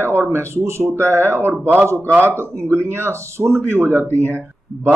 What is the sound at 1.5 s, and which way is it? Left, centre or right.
Speech, right.